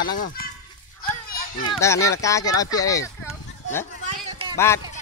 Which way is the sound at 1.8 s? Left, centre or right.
Centre.